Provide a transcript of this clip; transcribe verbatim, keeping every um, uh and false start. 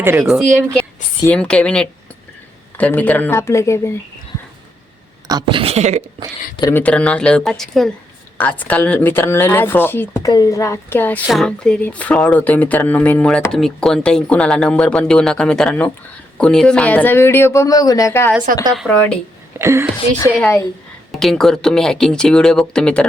तेरे को? C M. C M cabinet. तर मित्रांनो, आपलं कॅबिनेट. आपलं तर मित्रांनो, असलं आजकाल आजकाल मित्रांनो लय फ्रॉ आज शीत कल रात क्या शाम तेरी. फ्रॉड होतोय मित्रांनो. मेन मुळात तुम्ही कोणत्याही कुणाला नंबर पण देऊ नका मित्रांनो. कोणी तुम्ही याचा व्हिडिओ पण बघू नका, हा स्वतः फ्रॉड आहे, विषय आहे. हॅकिंग करतो मी, हॅकिंगचे व्हिडिओ बघतो मित्रांनो.